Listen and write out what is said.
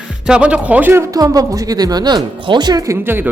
자, 먼저 거실부터 한번 보시게 되면은 거실 굉장히